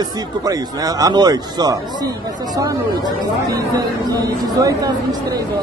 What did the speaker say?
Específico para isso, né? À noite só? Sim, vai ser só à noite, de 18 às 23 horas.